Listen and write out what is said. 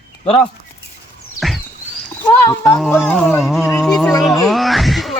ধরো।